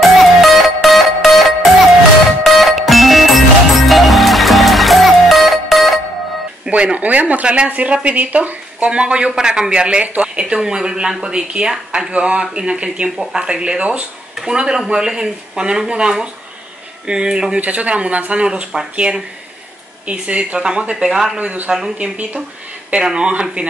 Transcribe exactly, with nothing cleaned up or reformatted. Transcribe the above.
Bueno, voy a mostrarles así rapidito cómo hago yo para cambiarle esto. Este es un mueble blanco de IKEA. Yo en aquel tiempo arreglé dos. Uno de los muebles en, cuando nos mudamos, mmm, los muchachos de la mudanza nos los partieron. Y si tratamos de pegarlo y de usarlo un tiempito, pero no, al final.